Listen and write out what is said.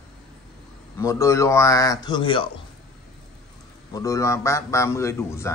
Một đôi loa thương hiệu, một đôi loa bass 30 đủ giá.